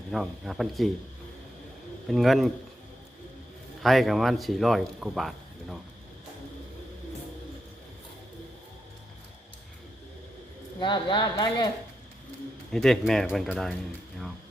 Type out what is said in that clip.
พี่น้อง 5,000 กีบ เป็นเงินไทยก็ประมาณ 400 กว่าบาทพี่น้อง มา มา มาเลย นี่เด้ แม่เพิ่นก็ได้พี่น้อง